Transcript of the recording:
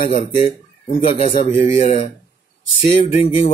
घर के, उनका कैसा बिहेवियर है, सेफ ड्रिंकिंग।